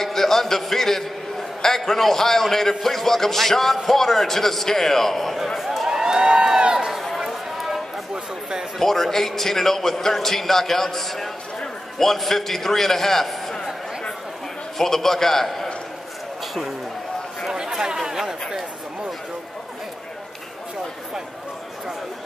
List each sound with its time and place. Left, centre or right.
0.0 s a man's voice: centre
5.6 s a sound: centre
6.9 s run: centre
7.2 s a sound: centre
8.1 s speech: centre
8.7 s a man's voice: centre
14.8 s a man's voice: centre
17.5 s chatter: centre